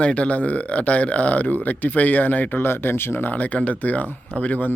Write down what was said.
ആയിട്ടല്ല, അത് ആ ടയർ ആ ഒരു റെക്ടിഫൈ ചെയ്യാനായിട്ടുള്ള ടെൻഷനാണ്. ആളെ കണ്ടെത്തുക, അവർ വന്ന്.